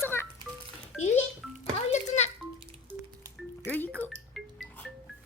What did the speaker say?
예, 다 올렸잖아. 어이구.